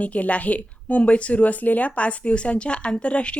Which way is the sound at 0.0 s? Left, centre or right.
Left.